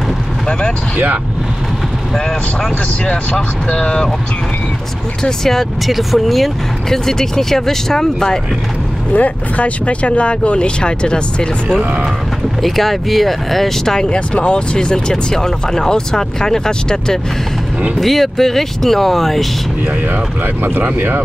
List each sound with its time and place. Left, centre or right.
0.9 s speech: right
3.1 s speech: centre
5.2 s speech: centre
5.9 s speech: centre
9.1 s speech: left
12.6 s speech: centre
20.6 s speech: right